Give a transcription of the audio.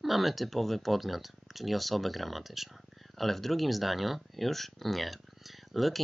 Mamy typowy podmiot, czyli osobę gramatyczną, ale w drugim zdaniu już nie. Looking.